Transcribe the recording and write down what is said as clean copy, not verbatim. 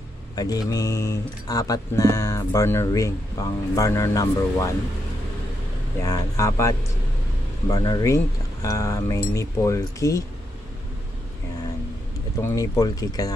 Pwede may apat na burner ring, pang burner number 1. Yan, apat burner ring, may nipple key. Yan, itong nipple key.